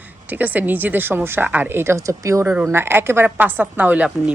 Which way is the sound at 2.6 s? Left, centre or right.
Right.